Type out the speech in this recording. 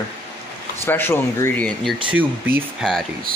Special ingredient, your 2 beef patties.